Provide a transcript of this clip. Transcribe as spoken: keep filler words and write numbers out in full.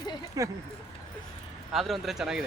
ಆದ್ರೂ ಒಂಥರ ಚೆನ್ನಾಗಿದೆ.